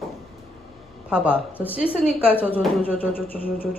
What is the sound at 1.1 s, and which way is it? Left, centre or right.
Speech, centre.